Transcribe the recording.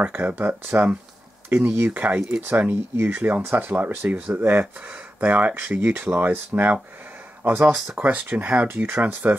America, but in the UK it's only usually on satellite receivers that they are actually utilised. Now, I was asked the question, how do you transfer